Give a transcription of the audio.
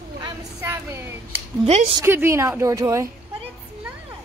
I'm a savage. This could be an outdoor toy. But it's not.